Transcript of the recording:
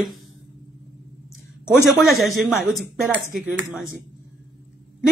Kò ń ṣe pé ṣẹ̀ṣẹ̀ ń ṣe ń gbà, ó ti pẹ́ láti kékeré ló ti máa ń ṣe.